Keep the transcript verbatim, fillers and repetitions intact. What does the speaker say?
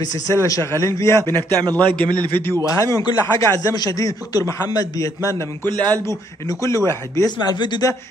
السلسلة اللي شغالين فيها بانك تعمل like جميل للفيديو. واهم من كل حاجة أعزائي المشاهدين، دكتور محمد بيتمنى من كل قلبه ان كل واحد بيسمع الفيديو ده.